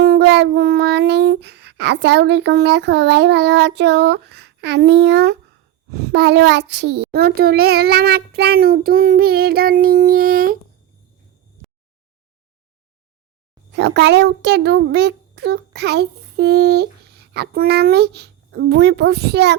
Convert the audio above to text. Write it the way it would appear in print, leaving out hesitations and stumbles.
বন্ধুরা, good morning. আশা করি তোমরা সবাই ভালো আছো, আমিও ভালো আছি। তো চলে এলাম একটা নতুন ভিডিও নিয়ে। সকালে উঠে দুধ একটু খাইছি, এখন আমি বই পড়ছি।